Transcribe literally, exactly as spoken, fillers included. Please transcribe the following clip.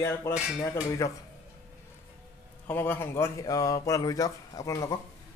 ইয়াৰ পৰা ধুনীয়াকৈ লৈ যাওক, সমবায় সংঘৰ পৰা লৈ যাওক আপোনালোকক।